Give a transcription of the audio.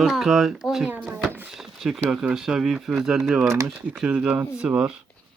4K Oynayamayız. çekiyor arkadaşlar. Wi-Fi özelliği varmış. 2 yıl garantisi var.